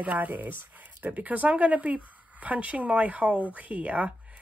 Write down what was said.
That is. But because I'm going to be punching my hole here,